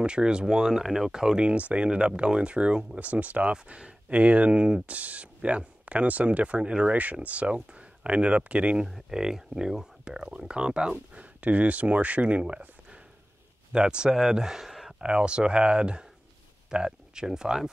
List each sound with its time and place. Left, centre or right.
0.0 s speech: centre
3.0 s speech: right
4.8 s speech: right
8.8 s speech: centre